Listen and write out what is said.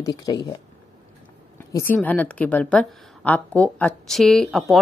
दिख रही है। इसी मेहनत के बल पर आपको अच्छे।